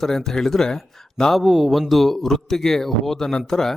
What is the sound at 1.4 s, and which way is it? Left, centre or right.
Speech, centre.